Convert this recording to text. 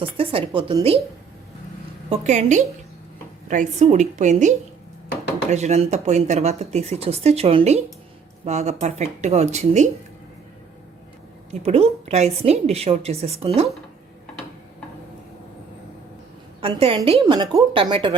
వస్తే సరిపోతుంది. ఓకే అండి, రైస్ ఉడికిపోయింది. ప్రెషర్ అంతా పోయిన తర్వాత తీసి చూస్తే చూడండి, బాగా పర్ఫెక్ట్గా వచ్చింది. ఇప్పుడు రైస్ని డిష్ అవుట్ చేసేసుకుందాం. అంతే అండి, మనకు టమాటో.